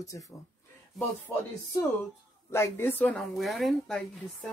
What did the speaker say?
Beautiful. But for the suit, like this one I'm wearing, like the same.